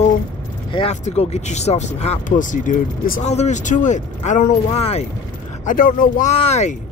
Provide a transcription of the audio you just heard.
Have to go get yourself some hot pussy, dude. That's all there is to it. I don't know why. I don't know why.